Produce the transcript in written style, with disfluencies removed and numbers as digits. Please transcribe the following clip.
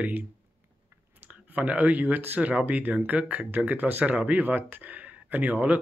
Van 'n ou Joodse rabbi, dink ek. Ek dink dit was 'n rabbi wat in die.